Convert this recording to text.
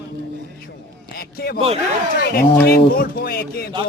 একেবারে clean bold হয়ে কিন্তু।